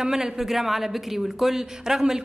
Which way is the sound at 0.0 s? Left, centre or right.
Centre.